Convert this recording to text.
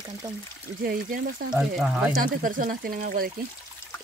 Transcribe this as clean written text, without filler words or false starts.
Cantón. Y ahí tienen bastantes personas tienen agua de aquí.